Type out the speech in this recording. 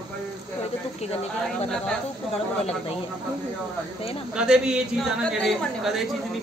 कोई ते तुक्के कन्नै गै नंबर लगाओ, तो कुतै ना कुतै लगदा ही ऐ, है ना? कदें बी एह् चीज आ ना, जेह्ड़े कदें चीज नहीं।